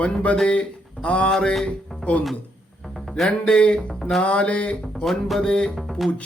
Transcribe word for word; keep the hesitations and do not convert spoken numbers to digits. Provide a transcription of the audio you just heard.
ഒൻപത് ആറ് ഒന്ന് രണ്ട് നാല് ഒൻപത് പൂജ്യം.